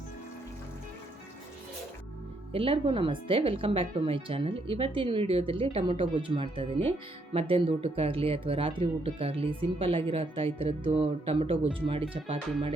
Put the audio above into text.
ಎಲ್ಲರಿಗೂ ನಮಸ್ತೆ, welcome back to my channel. ಇವತ್ತಿನ ವಿಡಿಯೋದಲ್ಲಿ ಟೊಮೊಟೊ ಗೊಜ್ಜು ಮಾಡ್ತಾಯಿದ್ದೀನಿ. ಮಧ್ಯಾಹ್ನದ ಊಟಕ್ಕಾಗಲಿ ಅಥವಾ ರಾತ್ರಿ ಊಟಕ್ಕಾಗಲಿ ಸಿಂಪಲ್ ಆಗಿರೋ ಈ ಥರದ್ದು ಟೊಮೊಟೊ ಗೊಜ್ಜು ಮಾಡಿ ಚಪಾತಿ ಮಾಡಿ.